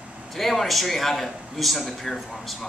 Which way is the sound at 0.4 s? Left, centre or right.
Centre.